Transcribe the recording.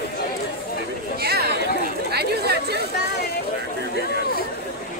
Yeah, I do that too. Bye.